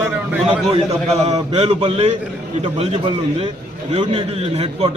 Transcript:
మనకు ఇటు బేలుపల్లి, ఇటు బలిజిపల్లి ఉంది. Revenue division head quarter.